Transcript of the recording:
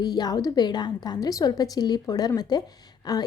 ಯಾವುದು ಬೇಡ ಅಂತ ಅಂದರೆ ಸ್ವಲ್ಪ ಚಿಲ್ಲಿ ಪೌಡರ್ ಮತ್ತು.